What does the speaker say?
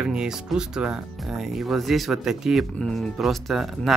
Древнее искусство. И вот здесь вот такие просто.